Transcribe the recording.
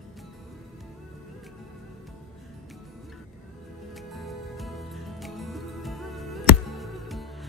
(no speech)